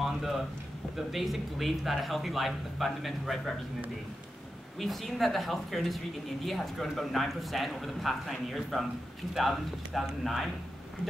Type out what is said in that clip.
On the basic belief that a healthy life is a fundamental right for every human being. We've seen that the healthcare industry in India has grown about 9% over the past 9 years from 2000 to 2009.